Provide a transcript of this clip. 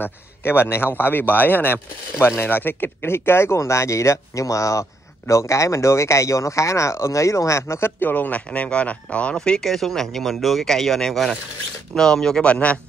Cái bình này không phải bị bể ha anh em, cái bình này là cái thiết kế của người ta gì đó, nhưng mà được cái mình đưa cái cây vô nó khá là ưng ý luôn ha, nó khích vô luôn nè anh em coi nè. Đó, nó phiết cái xuống nè, nhưng mình đưa cái cây vô anh em coi nè, nó ôm vô cái bình ha.